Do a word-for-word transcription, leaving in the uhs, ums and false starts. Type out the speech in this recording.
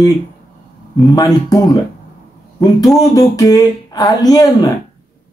Manipula, com tudo que aliena.